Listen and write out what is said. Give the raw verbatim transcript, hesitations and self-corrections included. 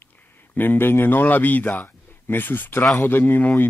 Me envenenó la vida, me sustrajo de mi movimiento.